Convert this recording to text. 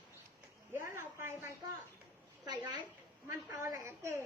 เดี๋ยวเราไปมันก็ใส่ร้ายมันตอแหลเก่ง